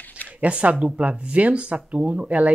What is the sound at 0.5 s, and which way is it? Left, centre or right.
Speech, right.